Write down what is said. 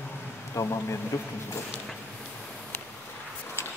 Darum haben wir einen Lüftungsloch.